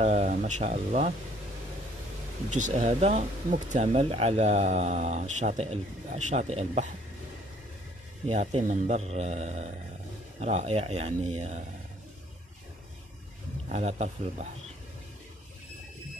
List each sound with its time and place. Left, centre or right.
0.0 s speech: right
2.5 s speech: right
8.3 s speech: right
13.7 s speech: right